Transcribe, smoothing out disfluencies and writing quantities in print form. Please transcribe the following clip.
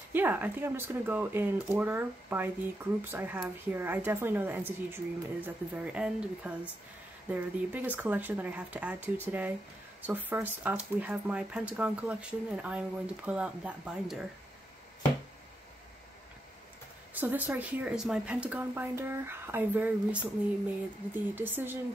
Yeah, I think I'm just gonna go in order by the groups I have here. I definitely know that NCT Dream is at the very end because they're the biggest collection that I have to add to today. So first up, we have my Pentagon collection, and I'm going to pull out that binder. So this right here is my Pentagon binder. I very recently made the decision